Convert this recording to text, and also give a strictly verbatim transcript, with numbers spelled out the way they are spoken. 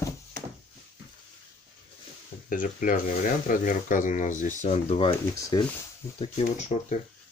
Опять же, пляжный вариант. Размер указан у нас здесь два икс эль. Вот такие вот шорты.